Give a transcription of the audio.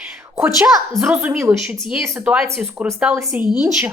Хоча зрозуміло, що цією ситуацією скористалися й інші.